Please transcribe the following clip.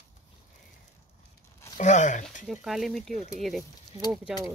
जो काली मिट्टी होती है, ये देखो, वो उपजाऊ।